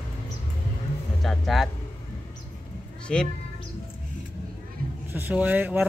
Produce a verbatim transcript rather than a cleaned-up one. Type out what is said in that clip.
No cacat. Sip. Sesuai warna.